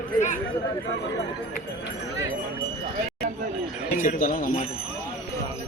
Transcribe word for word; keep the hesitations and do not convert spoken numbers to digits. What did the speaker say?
చెప్తాను మాట.